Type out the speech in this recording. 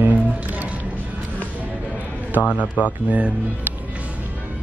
Donna Buckman.